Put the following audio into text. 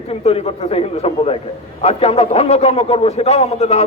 তৈরি করতেছে হিন্দু সম্প্রদায়কে। আজকে আমরা ধর্মকর্ম করব, সেটাও আমাদের।